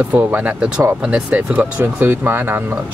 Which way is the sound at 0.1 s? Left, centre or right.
Centre.